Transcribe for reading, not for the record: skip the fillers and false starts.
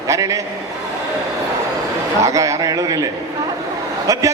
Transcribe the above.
ಯಾರು ಹೇಳಿ? ಆಗ ಯಾರೋ ಹೇಳಿದ್ರಿ ಇಲ್ಲಿ. ಅಧ್ಯಕ್ಷ.